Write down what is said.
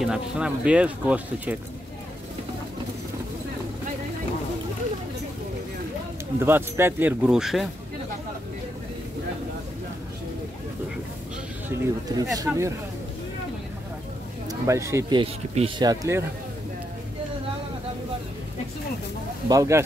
Написано без косточек. 25 лир груши. Слива 30 лир. Большие персики 50 лир. Болгарский.